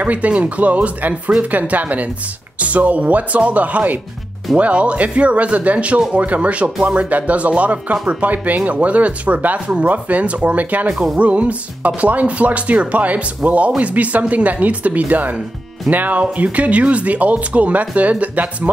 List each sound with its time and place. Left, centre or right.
0.0 s speech: right